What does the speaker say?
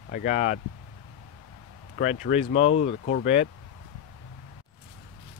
I got Gran Turismo, the Corvette.